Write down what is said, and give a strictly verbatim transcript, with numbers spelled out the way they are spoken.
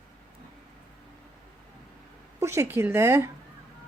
Bu şekilde.